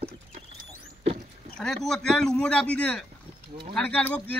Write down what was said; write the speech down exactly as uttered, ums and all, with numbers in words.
અરે તું અત્યારે લૂમો જ આપી દે, કારણ કે આ લોકો.